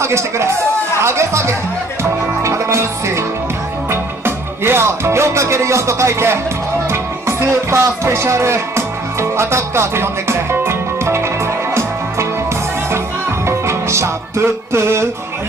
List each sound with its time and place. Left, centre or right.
0.0 s a man's voice: right
2.4 s music: right
4.6 s music: right
13.5 s music: right
14.7 s a man's voice: right